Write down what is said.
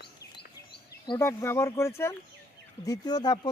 Product ব্যবহার করেছেন। দ্বিতীয় ধাপ।